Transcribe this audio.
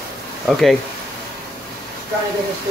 Okay. Trying to get his.